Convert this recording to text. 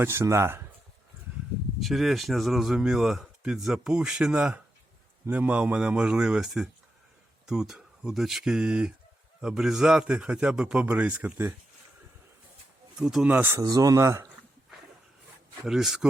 Смачна. Черешня, зрозуміло, підзапущена. Нема у мене можливості тут у дочки її обрізати, хоча б побризкати. Тут у нас зона різко.